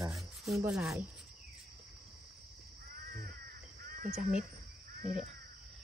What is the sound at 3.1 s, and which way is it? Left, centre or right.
Crow, right.